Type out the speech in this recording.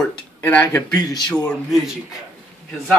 And I can be the short midget. Cause